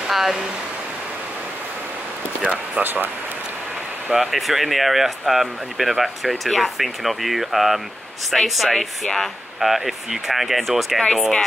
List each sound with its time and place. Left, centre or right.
0.1 s speech: centre
2.5 s speech: right
4.1 s speech: centre